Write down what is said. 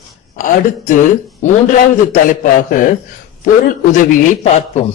அடுத்து மூன்றாவது தலைப்பாக பொருள் உதவியை பார்ப்போம்.